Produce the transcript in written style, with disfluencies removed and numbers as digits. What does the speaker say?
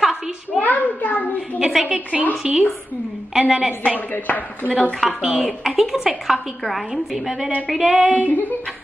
Coffee schmear. It's like a cream cheese, and then it's like little coffee. I think it's like coffee grinds. Dream of it every day.